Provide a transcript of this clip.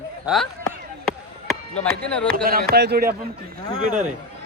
हा, तुला माहिती ना रोज कसं? आपण अंपायर थोडी, आपण क्रिकेटर आहे.